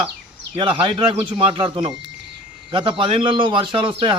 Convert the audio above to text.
ఇలా హైడ్రా గురించి మాట్లాడుతున్నాం. గత 10 ఏళ్లలో వర్షాలు వస్తే.